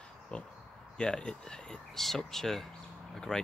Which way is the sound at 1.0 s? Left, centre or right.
Centre.